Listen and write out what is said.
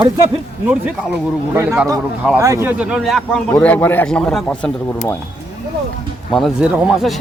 কালো গরু গোটালে কালো গরু ঘাড় আছে। গরু একবারে 1 নম্বর পার্সেন্টের গরু নয়, মানে যেরকম আছে।